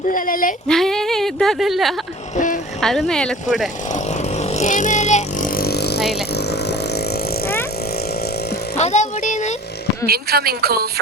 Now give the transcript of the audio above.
ഇതല്ലേ? ഇതല്ല, അത് മേലക്കൂടെ. മേലെ. അതിലെ. അതെവിടെയാണ്? Incoming call.